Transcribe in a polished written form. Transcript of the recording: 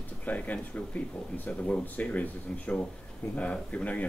To play against real people. And so the World Series, as I'm sure people know,